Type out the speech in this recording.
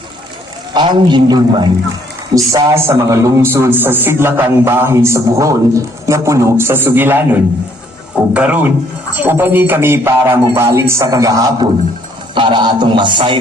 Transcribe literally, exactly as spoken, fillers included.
Ang Guindulman, usa sa mga lungsod sa sidlakang bahin sa Bohol nga puno sa sugilanon. Ug karon, ubani kami para mobalik sa kagahapon para atong masay.